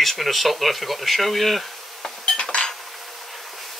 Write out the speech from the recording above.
Teaspoon of salt that I forgot to show you.